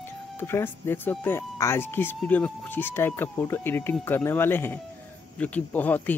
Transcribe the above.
तो फ्रेंड्स देख सकते हैं आज की इस वीडियो में कुछ इस टाइप का फोटो एडिटिंग करने वाले हैं जो कि बहुत ही।